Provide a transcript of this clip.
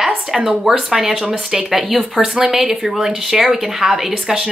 Best and the worst financial mistake that you've personally made. If you're willing to share, we can have a discussion.